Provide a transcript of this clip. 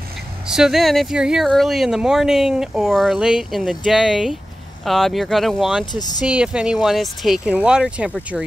So then if you're here early in the morning or late in the day, you're going to want to see if anyone has taken water temperature.